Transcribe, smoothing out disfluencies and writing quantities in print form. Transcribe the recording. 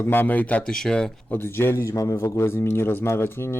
Od mamy i taty się oddzielić, mamy w ogóle z nimi nie rozmawiać. Nie, nie,